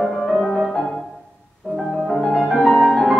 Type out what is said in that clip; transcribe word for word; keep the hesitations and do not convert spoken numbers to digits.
(no speech)